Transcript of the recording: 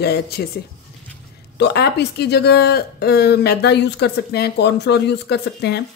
जाए अच्छे से। तो आप इसकी जगह मैदा यूज़ कर सकते हैं, कॉर्नफ्लोर यूज़ कर सकते हैं।